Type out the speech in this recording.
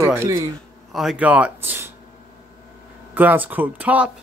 Right. Clean. I got Glascoat top.